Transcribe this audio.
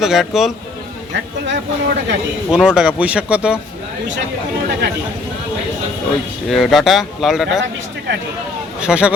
ঘাটকোল? ঘাটকোল ভাই 15 টাকা। 15 টাকা। পুঁইশাক কত? পুঁইশাক 15 টাকা। ওই ডাটা, লাল ডাটা? 20 টাকা। শশা।